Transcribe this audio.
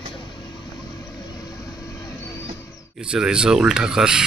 यो चाहिँ रहेछ उल्टा घर।